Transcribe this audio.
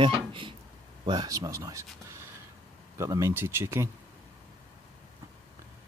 Well, it smells nice. Got the minted chicken.